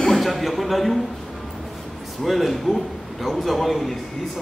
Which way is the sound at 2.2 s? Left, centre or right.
Centre.